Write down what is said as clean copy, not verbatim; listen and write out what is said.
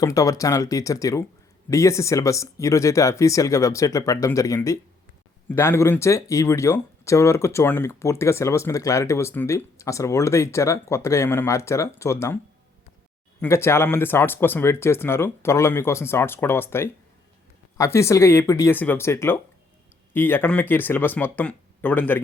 Welcome to our channel Teacher Thiru. DSC syllabus ఈరోజైతే అఫీషియల్గా వెబ్సైట్లో పెట్టడం జరిగింది. దాని గురించే ఈ వీడియో చివరి వరకు చూడండి, మీకు పూర్తిగా సిలబస్ మీద క్లారిటీ వస్తుంది. అసలు ఓల్డ్దే ఇచ్చారా, కొత్తగా ఏమైనా మార్చారా చూద్దాం. ఇంకా చాలామంది షార్ట్స్ కోసం వెయిట్ చేస్తున్నారు, త్వరలో మీకోసం షార్ట్స్ కూడా వస్తాయి. అఫీషియల్గా ఏపీడిఎస్సి వెబ్సైట్లో ఈ academic year syllabus మొత్తం ఇవ్వడం జరిగింది.